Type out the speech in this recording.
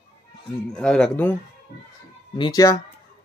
रख दूं नीचे आ।